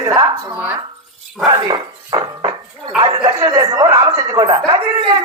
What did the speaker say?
మాది అది దక్షిణ దేశము రామచంద్రకోట.